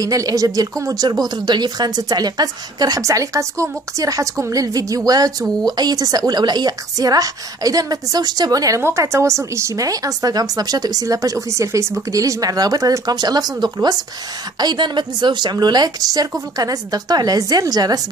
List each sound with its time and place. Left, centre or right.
0.0 s a woman's voice: right
3.0 s speech: right
8.8 s speech: right
14.6 s a woman's voice: right